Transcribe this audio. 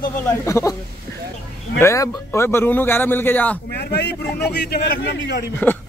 ओए ब्रूनो कह रहा मिल के जा। उमैर भाई ब्रूनो की जगह रखना अपनी गाड़ी में।